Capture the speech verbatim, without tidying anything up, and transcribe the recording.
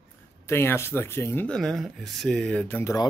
Tem essa daqui ainda, né? Esse dendróbio.